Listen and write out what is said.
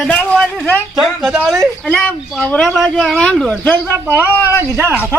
કદાળું છે. ચમ કદાળી? એટલે અવરા બાજુ આના 150 રૂપિયા પડાવાળા કીધા હાથો.